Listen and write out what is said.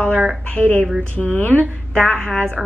payday routine that has